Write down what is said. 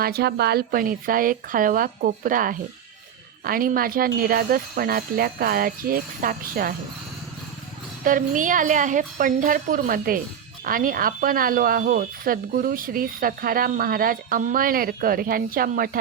माझ्या बालपणीचा एक हळवा कोपरा आहे आणि माझ्या निरागसपणातल्या काळाची एक साक्ष आहे. तर मी आले आहे पंढरपूरमध्ये आणि आपण आलो आहोत सद्गुरू श्री सखाराम महाराज अंमळनेरकर ह्यांच्या मठात.